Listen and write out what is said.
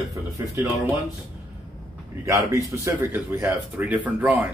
For the $50 ones, you got to be specific because we have three different drawings.